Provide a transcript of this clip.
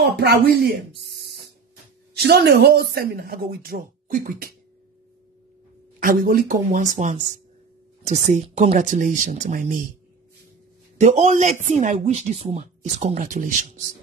Oprah Williams. She done the whole seminar. I go withdraw. Quick, quick. I will only come once, once to say congratulations to my May. The only thing I wish this woman is congratulations.